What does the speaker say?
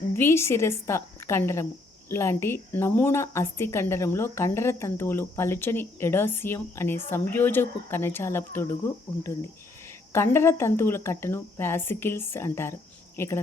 ద్విశిరస్థ కండరము లాంటి నమూనా అస్థి కండరంలో కండర తంతువులు పలుచని ఎడోసియం అనే సంయోజకపు కణజాలపు తొడుగు ఉంటుంది. కండర తంతువుల కట్టను ఫ్యాసికిల్స్ అంటారు. ఇక్కడ.